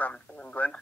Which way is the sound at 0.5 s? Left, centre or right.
Left.